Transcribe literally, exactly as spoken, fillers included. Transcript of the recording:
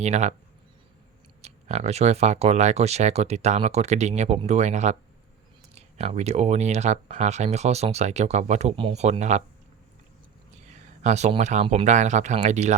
นี้นะครับ ก็ช่วยฝากกดไลค์กดแชร์กดติดตามและกดกระดิ่งให้ผมด้วยนะครับ วิดีโอนี้นะครับหากใครมีข้อสงสัยเกี่ยวกับวัตถุมงคลนะครับ ส่งมาถามผมได้นะครับทาง ไอ ดี